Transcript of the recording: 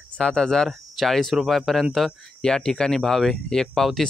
7040 रुपयापर्यंत या ठिकाणी भाव आहे. एक पावती.